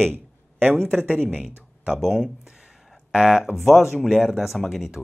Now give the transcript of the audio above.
É um entretenimento, tá bom? Voz de mulher dessa magnitude.